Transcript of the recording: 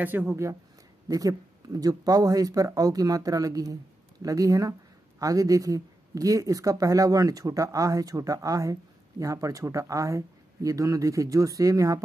कैसे हो गया? देखिए जो पव है इस पर औ की मात्रा लगी है ना। आगे देखिए ये इसका पहला वर्ण छोटा आ है, छोटा आ है, यहाँ पर छोटा आ है, ये दोनों देखिए जो सेम यहाँ।